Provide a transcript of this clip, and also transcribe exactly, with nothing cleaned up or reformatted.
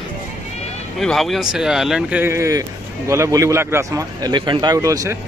ମୁଇଁ ଭାବୁଛେଁ ସେ ଆଇଲ୍ୟାଣ୍ଡକେ ଗଲେ ବୁଲି ବୁଲା କରି ଆସ୍ମା। ଏଲିଫେଣ୍ଟା ଗୋଟେ ଅଛେ।